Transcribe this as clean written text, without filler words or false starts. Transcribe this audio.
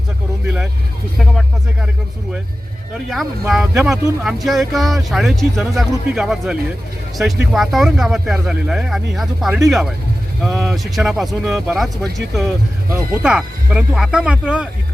करून दिला आहे. पुस्तकं वाटपाचे कार्यक्रम सुरू आहे. तर या माध्यमातून आमच्या एका शाळेची जनजागृती गावात झाली आहे, शैक्षणिक वातावरण गावात तयार झालेलं आहे. आणि ह्या जो पारडी गाव आहे, शिक्षणापासून बराच वंचित होता, परंतु आता मात्र.